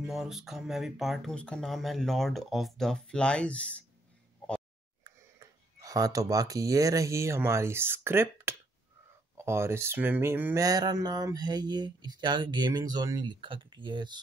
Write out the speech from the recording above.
और उसका मैं भी पार्ट हूँ, उसका नाम है Lord of the flies. हाँ तो बाकी ये रही हमारी स्क्रिप्ट और इसमें मेरा नाम है ये, इसके आगे गेमिंग जोन नहीं लिखा क्योंकि ये।